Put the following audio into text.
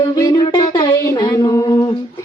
వినుటకైనను.